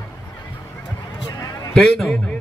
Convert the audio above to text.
Teno.